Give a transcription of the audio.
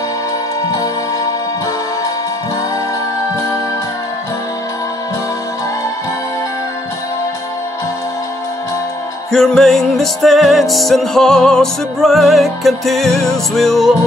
You'll make mistakes and hearts will break and tears will.